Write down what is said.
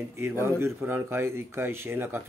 İrvan Gürpınar kay şeyine katıl.